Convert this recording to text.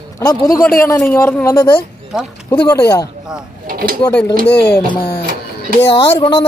அண்ணா புதுக்கோட்டையாண்ணா நீங்கள் வந்தது? புதுக்கோட்டையா? புதுக்கோட்டையிலிருந்து நம்ம இது யார் கொண்டாந்து?